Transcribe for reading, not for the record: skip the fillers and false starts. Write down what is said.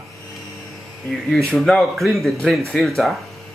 You should now clean the drain filter.